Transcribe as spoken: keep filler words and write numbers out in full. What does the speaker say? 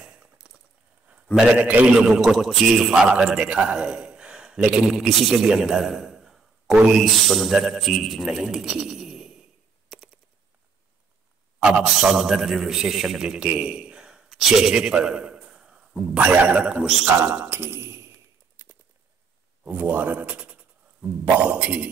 मैंने कई लोगों को चीर फाड़ कर देखा है, लेकिन किसी के भी अंदर कोई सुंदर चीज नहीं दिखी। अब सौंदर्य विशेषज्ञ के चेहरे पर भयानक मुस्कान थी। वो औरत बहुत ही।